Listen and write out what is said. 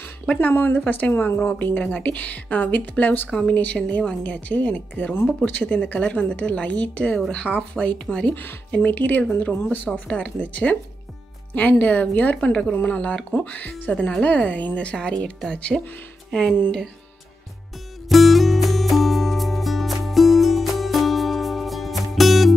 But நம்ம வந்து first time வாங்குகிறோம் அப்படிங்கிறங்காட்டி வித் ப்ளவுஸ் காம்பினேஷன்லேயே வாங்கியாச்சு. எனக்கு ரொம்ப பிடிச்சது இந்த கலர் வந்துட்டு லைட்டு ஒரு ஹாஃப் ஒயிட் மாதிரி. அண்ட் மெட்டீரியல் வந்து ரொம்ப சாஃப்டாக இருந்துச்சு. அண்டு வியர் பண்ணுறதுக்கு ரொம்ப நல்லாயிருக்கும். ஸோ அதனால் இந்த சாரீ எடுத்தாச்சு. அண்டு.